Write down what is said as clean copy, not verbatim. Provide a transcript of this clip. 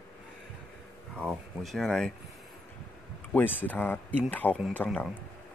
好，我现在来喂食它樱桃红蟑螂。